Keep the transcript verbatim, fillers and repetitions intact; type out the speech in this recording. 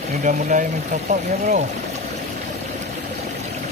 Ini udah mulai mencotok ya bro.